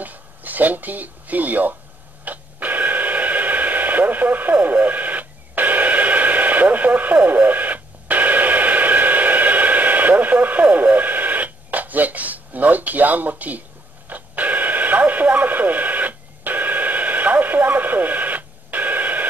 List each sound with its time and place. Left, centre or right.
0.0 s speech: right
2.2 s radio: right